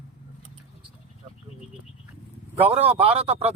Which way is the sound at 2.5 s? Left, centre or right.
Right.